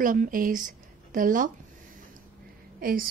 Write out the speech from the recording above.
Problem is the lock is